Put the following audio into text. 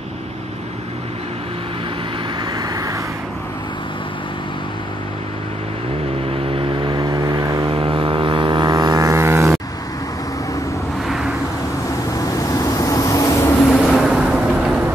(no speech)